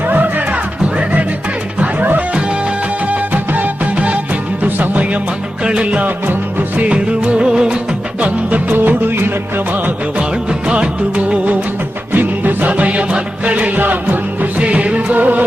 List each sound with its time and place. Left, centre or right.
0.1 s music: right
3.1 s music: right
5.6 s music of bollywood: right
8.2 s music: right
10.7 s music of bollywood: right
12.1 s music: right
14.6 s music: right